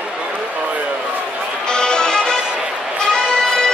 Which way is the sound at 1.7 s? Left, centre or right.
Left.